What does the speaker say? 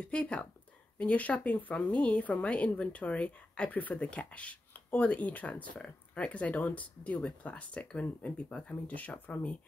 PayPal. When you're shopping from me, from my inventory, I prefer the cash or the eTransfer, right? Because I don't deal with plastic when people are coming to shop from me.